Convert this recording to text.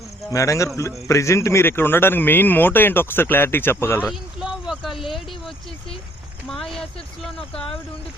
Madam గారు, present మీరు ఇక్కడ ఉండడానికి మెయిన్ మోటో ఏంటో ఒకసారి క్లారిటీ చెప్పగలరా? మా ఇంట్లో ఒక లేడీ వచ్చేసి మా అసెట్స్లో ఒక ఆవిడ ఉండి.